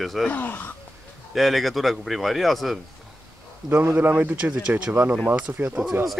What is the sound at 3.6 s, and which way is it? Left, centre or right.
A man's voice, right.